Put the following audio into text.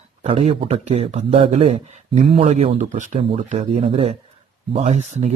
ಕಡೆಯ ಪುಟಕ್ಕೆ ಬಂದಾಗಲೇ ನಿಮ್ಮೊಳಗೆ ಒಂದು ಪ್ರಶ್ನೆ ಮೂಡುತ್ತೆ. ಅದೇನೆಂದರೆ, ಬಾಯ್ಸ್ನಿಗೆ.